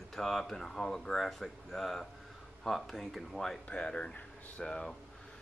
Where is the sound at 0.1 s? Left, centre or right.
Centre.